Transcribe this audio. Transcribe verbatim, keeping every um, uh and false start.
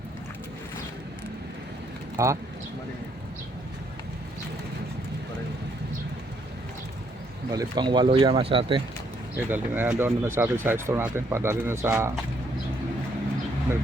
Ha? Mali. Pareho. Bali pang walo yan, masate. Okay, dali na yan doon na sa atin sa store natin. Padali na sa.